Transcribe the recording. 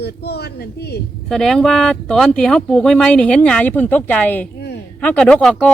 กิดก่อนนั่นที่ แสดงว่าตอนที่เฮาปลูกใหม่ๆนี่เห็นหญ้าอย่าเพิ่งตกใจ อืม เฮากระดกออกก่